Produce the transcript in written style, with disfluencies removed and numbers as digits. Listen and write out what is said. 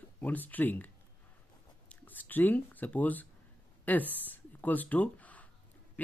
One string suppose s equals to.